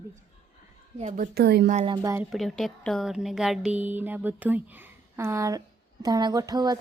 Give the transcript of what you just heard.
આ બધોય માલા બહાર પડ્યો, ટ્રેક્ટર ને ગાડી ને આ બધુંય. આ ધાણા ગોઠવવા.